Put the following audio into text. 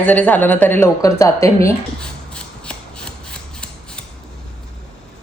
जरी झालं ना तरी लवकर जाते मी.